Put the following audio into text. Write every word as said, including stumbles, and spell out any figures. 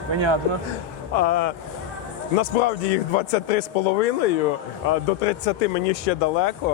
Понятно. А, насправді їх двадцять три з половиною, а до тридцяти мені ще далеко.